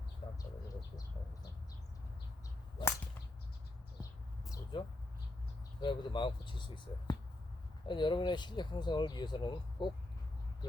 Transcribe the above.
땅바닥에 놓고 그래서 그죠? 드라이버도 마음껏 칠 수 있어요. 아니, 여러분의 실력 향상을 위해서는 꼭.